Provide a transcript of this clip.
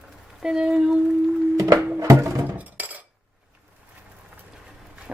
Ta-da!